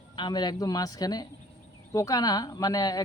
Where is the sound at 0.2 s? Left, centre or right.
Centre.